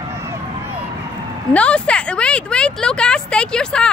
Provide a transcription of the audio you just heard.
No, wait, wait, Lucas, take your sock.